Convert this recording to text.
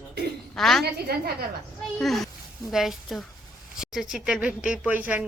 હા. નથી ધંધા કરવા. ગાઈસ, તો શીતલબેન તે પૈસા.